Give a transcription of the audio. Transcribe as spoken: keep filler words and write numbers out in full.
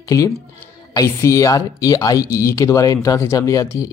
के लिए। आई सी A R A I E E के द्वारा एंट्रेंस एग्जाम ली जाती है।